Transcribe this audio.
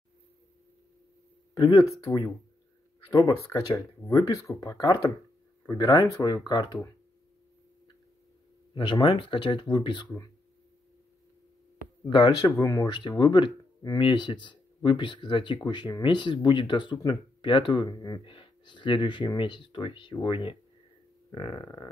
Приветствую! Чтобы скачать выписку по картам, выбираем свою карту. Нажимаем «Скачать выписку». Дальше вы можете выбрать месяц. Выписка за текущий месяц будет доступна 5 следующий месяц, то есть сегодня.